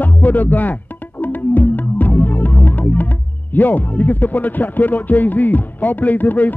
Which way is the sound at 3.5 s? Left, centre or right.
Left.